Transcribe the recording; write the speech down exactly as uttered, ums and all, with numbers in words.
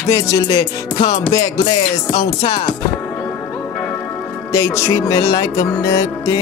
Eventually come back last on top. They treat me like I'm nothing.